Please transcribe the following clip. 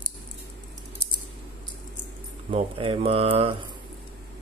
Một em.